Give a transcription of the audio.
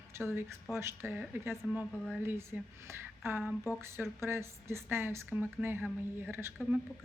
Чоловік з пошти, я замовила Лізі бокс-сюрприз з діснеївськими книгами і іграшками.